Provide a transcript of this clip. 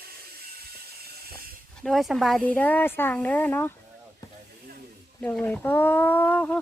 โดยสำบายดีเด้อสร้างเด้อเนาะ โดยโอ้